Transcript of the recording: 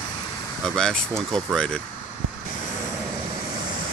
Of Asheville Incorporated.